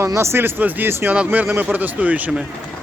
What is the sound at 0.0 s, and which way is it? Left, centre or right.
Speech, right.